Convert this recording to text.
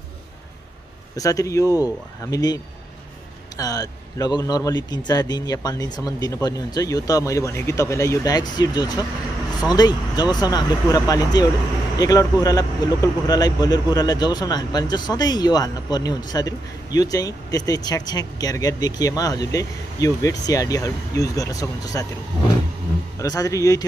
र साथीहरू, यो हामीले लगभग नर्मली 3-4 दिन या 5 दिनसम्म दिनुपर्ने हुन्छ। यो त मैले भनेको कि तपाईँलाई यो डायोक्सिड जो छ सधैँ जबसम्म हामीले कुखुरा पालिन्छ, एउटा एक लट कुखुरालाई, लोकल कुखुरालाई, ब्रोइलर कुखुरालाई जबसम्म हामीले पालिन्छ सधैँ यो हाल्न पर्ने हुन्छ साथीहरू। यो चाहिँ त्यस्तै छ्याक छ्याक घ्यार घ्यार देखिएमा हजुरले यो वेट सिआरडीहरू युज गर्न सक्नुहुन्छ साथीहरू। र साथीहरू, यही थियो।